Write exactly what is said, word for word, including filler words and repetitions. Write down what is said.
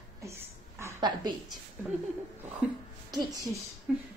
Bad bitch. Quiche.